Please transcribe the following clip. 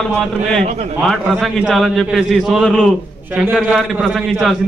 మాత్రమే ప్రసంగించాలని చెప్పేసి సోదరులు శంకర్ గారిని ప్రసంగించాల్సింది.